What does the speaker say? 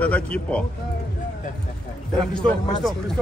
Daqui, pô. Cristão, Cristão, Cristão.